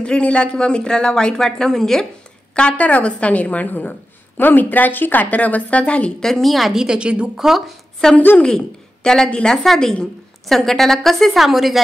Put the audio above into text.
मैत्रिणीला किंवा मित्राला वाईट वाटणं म्हणजे कातर अवस्था निर्माण होणं. मग मित्राची कातर अवस्था झाली तर मी आधी त्याचे दुःख समजून घेईन, त्याला दिलासा देईन, संकटाला कसे सामोरे जायचे.